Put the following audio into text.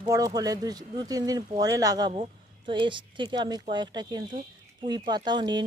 বড় হলে 2-3 দিন পরে লাগাবো। তো এর থেকে আমি কয়েকটা কিন্তু পুঁই পাতাও নিয়ে।